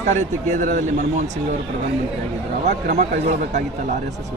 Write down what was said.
ಸರ್ಕಾರ ಇತ್ತು ಕೇಂದ್ರದಲ್ಲಿ, ಮನಮೋಹನ್ ಸಿಂಗ್ ಅವರು ಪ್ರಧಾನಮಂತ್ರಿ ಆಗಿದ್ದರು. ಅವಾಗ ಕ್ರಮ ಕೈಗೊಳ್ಳಬೇಕಾಗಿತ್ತಲ್ಲ RSS.